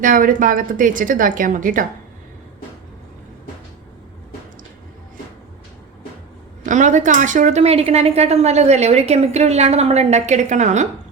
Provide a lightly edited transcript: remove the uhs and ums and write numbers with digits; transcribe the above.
ആ ഒരു ഭാഗത്ത് തേച്ചിട്ട് ഇതാക്കിയാൽ മതി കേട്ടോ. നമ്മളത് കാശ് കൊടുത്ത് മേടിക്കണതിനെക്കാട്ടും നല്ലതല്ലേ, ഒരു കെമിക്കലും ഇല്ലാണ്ട് നമ്മൾ ഉണ്ടാക്കിയെടുക്കണതാണ്.